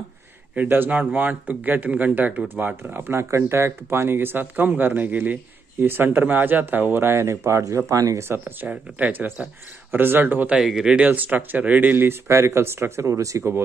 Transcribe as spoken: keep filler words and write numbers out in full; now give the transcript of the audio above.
It does not want to get in contact with water. अपना contact पानी के साथ कम करने के लिए ये सेंटर में आ जाता है और आयनिक पार्ट जो है पानी के साथ अटैच रहता है। रिजल्ट होता है एक radial structure, radially spherical structure, और उसी को बोलते।